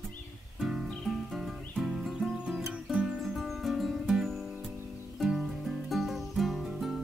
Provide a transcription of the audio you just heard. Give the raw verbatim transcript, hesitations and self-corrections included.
(no speech)